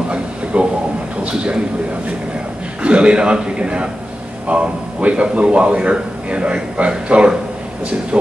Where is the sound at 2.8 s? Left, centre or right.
Right.